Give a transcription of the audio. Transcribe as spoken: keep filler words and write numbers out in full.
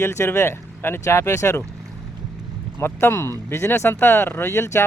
రొయ్యల చెరువే కానీ చేపేశారు. మొత్తం బిజినెస్ అంతా రొయ్యల చేప.